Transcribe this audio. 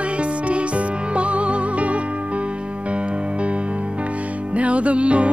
I stay small. Now the